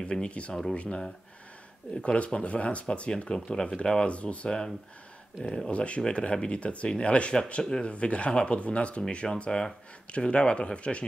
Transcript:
Wyniki są różne. Korespondowałem z pacjentką, która wygrała z ZUS-em o zasiłek rehabilitacyjny, ale wygrała po 12 miesiącach, znaczy wygrała trochę wcześniej.